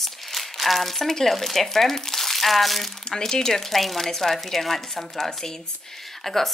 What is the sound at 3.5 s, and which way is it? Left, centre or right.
Speech, centre.